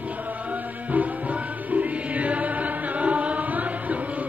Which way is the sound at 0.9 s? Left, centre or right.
Right.